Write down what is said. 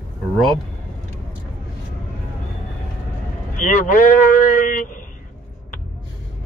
Rob? Yeah, boy.